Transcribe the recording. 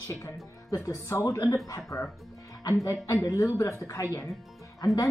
Chicken with the salt and the pepper and a little bit of the cayenne, and then